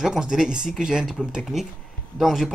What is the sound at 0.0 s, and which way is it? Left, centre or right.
Speech, centre.